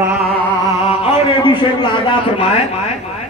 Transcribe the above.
और ये भी शेर मुलाहिज़ा फरमाए।